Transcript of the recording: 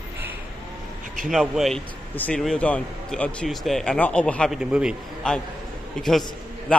I cannot wait to see the Real Doll on Tuesday. I'm not overhyping the movie, because